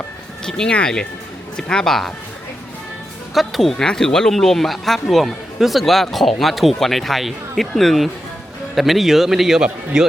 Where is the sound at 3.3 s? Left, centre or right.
Centre.